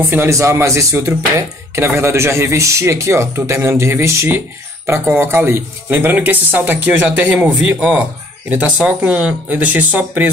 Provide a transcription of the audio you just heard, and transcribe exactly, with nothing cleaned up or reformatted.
Vou finalizar mais esse outro pé, que na verdade eu já revesti aqui, ó. Tô terminando de revestir pra colocar ali. Lembrando que esse salto aqui eu já até removi, ó. Ele tá só com... Eu deixei só preso.